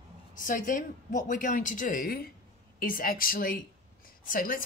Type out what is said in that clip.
So then what we're going to do is actually, so let's